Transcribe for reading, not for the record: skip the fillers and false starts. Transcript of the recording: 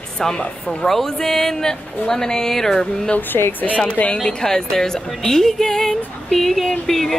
Some frozen lemonade or milkshakes or something because there's vegan, vegan, vegan.